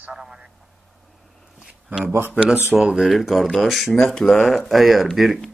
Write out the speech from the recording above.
Hə, bax belə sual verir qardaş. Ümumiyyətlə, əgər bir